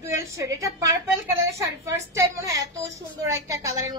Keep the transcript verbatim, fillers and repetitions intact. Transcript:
Dual shade, এটা purple কালারের sari. First time মনে হয় এত সুন্দর একটা কালারের।